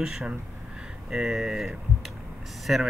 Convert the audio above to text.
Server.